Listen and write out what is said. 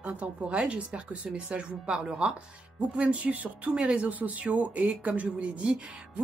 Intemporel. J'espère que ce message vous parlera. Vous pouvez me suivre sur tous mes réseaux sociaux et comme je vous l'ai dit, vous